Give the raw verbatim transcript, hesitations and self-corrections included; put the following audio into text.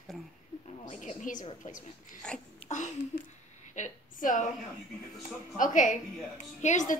I don't like him. He's a replacement. Um, so, okay, here's the